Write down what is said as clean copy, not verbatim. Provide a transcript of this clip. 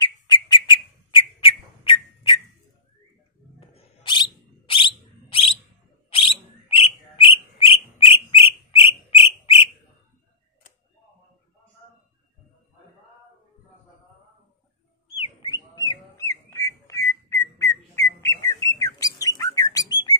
(no speech)